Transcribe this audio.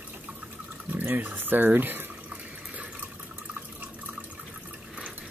And there's a third.